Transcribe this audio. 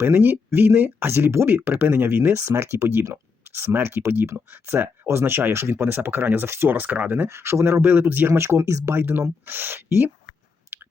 Припиненні війни, а Зелібобі припинення війни смерті подібно. Смерті подібно. Це означає, що він понесе покарання за все розкрадене, що вони робили тут з Єрмачком і з Байденом. І